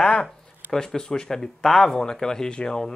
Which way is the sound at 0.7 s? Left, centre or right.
Centre.